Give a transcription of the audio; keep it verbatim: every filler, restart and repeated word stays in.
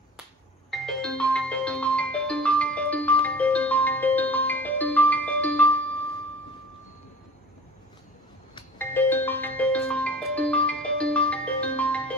(no speech)